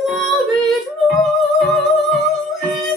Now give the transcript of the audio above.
Love it.